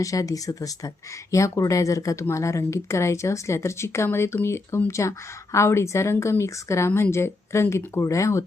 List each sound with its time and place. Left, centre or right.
0.0 s speech: left